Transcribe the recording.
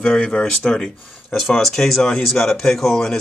Very, very sturdy. As far as Kazar, he's got a peg hole in his